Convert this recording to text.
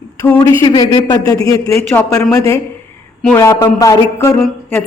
थोडीशी वेगळी पद्धत घेतली. चॉपरमध्ये मुळा आपण बारीक करून याचा.